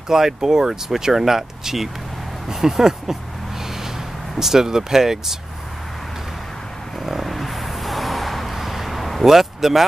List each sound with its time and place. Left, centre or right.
0.1 s speech: centre
4.4 s speech: centre
7.1 s vehicle: centre
9.2 s speech: centre